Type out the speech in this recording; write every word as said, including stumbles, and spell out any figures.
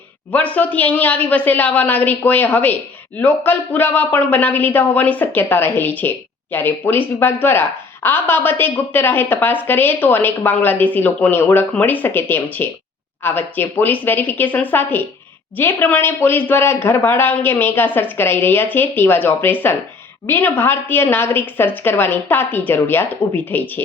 વર્ષોથી અહીં આવી વસેલા આવા નાગરિકોએ હવે લોકલ પુરાવા પણ બનાવી લીધા હોવાની શક્યતા રહેલી છે. ત્યારે પોલીસ વિભાગ દ્વારા આ બાબતે ગુપ્ત રાહે તપાસ કરે તો અનેક બાંગ્લાદેશી લોકોની ઓળખ મળી શકે તેમ છે. આ વચ્ચે પોલીસ વેરિફિકેશન સાથે જે પ્રમાણે પોલીસ દ્વારા ઘર ભાડા અંગે મેગા સર્ચ કરાઈ રહ્યા છે, તેવા જ ઓપરેશન બિન ભારતીય નાગરિક સર્ચ કરવાની તાતી જરૂરિયાત ઊભી થઈ છે.